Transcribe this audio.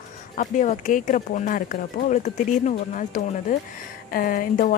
அப்படி அவள் கேட்குற பொண்ணாக இருக்கிறப்போ அவளுக்கு திடீர்னு ஒரு நாள் தோணுது, இந்த.